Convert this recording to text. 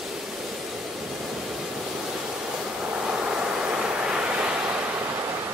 (no speech)